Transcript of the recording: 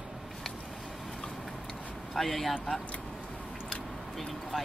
Kaya yata. Feeling ko kaya.